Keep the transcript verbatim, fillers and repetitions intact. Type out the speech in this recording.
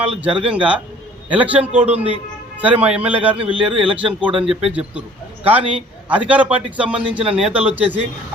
జరగంగా election code ఉంది. సరే, మా ఎమ్మెల్యే గారిని వెళ్ళారు, ఎలక్షన్ కోడ్ అని చెప్పేసి చెప్తున్నారు. కానీ అధికార పార్టీకి సంబంధించిన నేతలు వచ్చేసి.